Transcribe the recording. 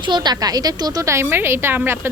টাকা। এটা টোটো টাইমের, এটা আমরা আপনাদের।